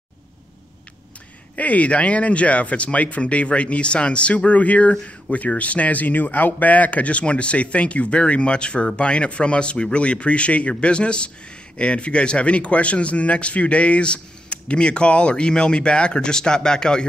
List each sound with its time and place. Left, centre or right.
1.6 s a man's voice: left; by 17.1 s centre